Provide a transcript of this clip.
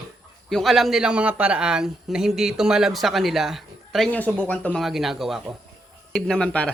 Yung alam nilang mga paraan na hindi tumalab sa kanila, try nyo subukan itong mga ginagawa ko. Naman para.